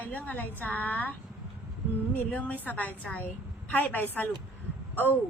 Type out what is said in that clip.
เรื่องอะไรจ๊ะมีเรื่องไม่สบายใจไพ่ใบสรุป โอ้